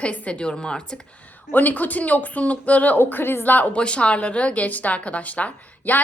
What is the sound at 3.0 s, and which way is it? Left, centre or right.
Speech, left.